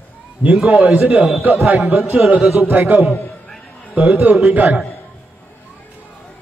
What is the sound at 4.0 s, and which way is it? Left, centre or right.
Speech, right.